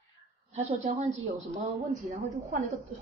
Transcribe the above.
他说交换机有什么问题，然后就换了个。